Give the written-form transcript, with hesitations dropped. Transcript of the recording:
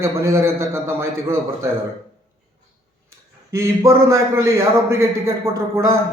ಬಂದಿದ್ದಾರೆ ಅಂತಕ್ಕಂಥ ಮಾಹಿತಿಗಳು ಬರ್ತಾ ಇದ್ದಾವೆ. ಈ ಇಬ್ಬರು ನಾಯಕರಲ್ಲಿ ಯಾರೊಬ್ಬರಿಗೆ ಟಿಕೆಟ್ ಕೊಟ್ಟರು ಕೂಡ.